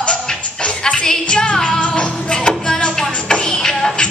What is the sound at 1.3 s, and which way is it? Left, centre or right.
Music, left.